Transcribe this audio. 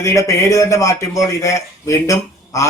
പേര് തന്നെ മാറ്റുമ്പോൾ ഇത് വീണ്ടും.